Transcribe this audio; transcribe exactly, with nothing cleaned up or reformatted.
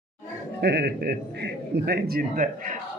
नहीं चिंता।